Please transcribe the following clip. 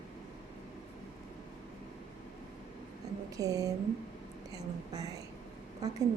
ฟันหัวเข็มแทงลงไป ควักขึ้น